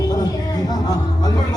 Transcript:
ಅಲ್ಲಿ.